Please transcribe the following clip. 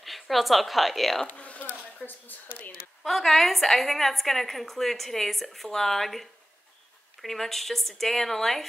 Or else I'll cut you. I'm gonna put on my Christmas hoodie now. Well guys, I think that's gonna conclude today's vlog. Pretty much just a day in a life.